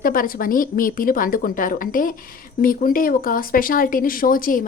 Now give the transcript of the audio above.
వ్యక్తపరచమని మీ పిలుపు అందుకుంటారు. అంటే మీకుండే ఒక స్పెషాలిటీని షో చేయమని.